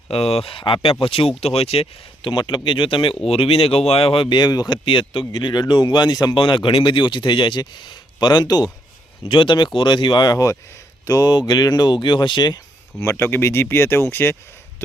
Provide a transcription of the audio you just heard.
આપ્યા પછી ઉગતો હોય છે. તો મતલબ કે જો તમે ઓરવીને ઘઉં વાવ્યા હોય બે વખત પિયત, તો ગીલી દંડો ઊગવાની સંભાવના ઘણી બધી ઓછી થઈ જાય છે. પરંતુ જો તમે કોરેથી વાવ્યા હોય તો ગીલી દંડો ઉગ્યો હશે, મતલબ કે બીજી પિયતે ઉગશે.